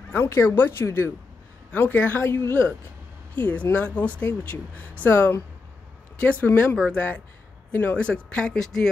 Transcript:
I don't care what you do. I don't care how you look. He is not going to stay with you. So just remember that, you know, it's a package deal.